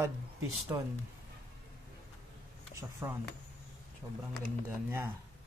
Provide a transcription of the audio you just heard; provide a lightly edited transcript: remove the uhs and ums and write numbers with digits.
Piston sa front. Sobrang ganda niya.